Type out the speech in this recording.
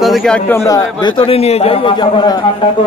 তাদেরকে একটু আমরা ভেতরে নিয়ে যাই। এই যে আপনারা।